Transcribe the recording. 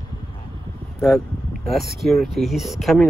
That security, he's coming.